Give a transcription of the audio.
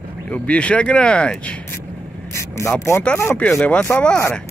E o bicho é grande. Não dá ponta não, Pedro. Levanta essa vara.